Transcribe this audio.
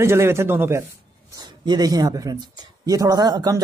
जले हुए थे दोनों पैर। ये देखिए यहाँ पे फ्रेंड्स, ये थोड़ा सा कम।